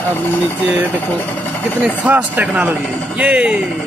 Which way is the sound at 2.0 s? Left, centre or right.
Right.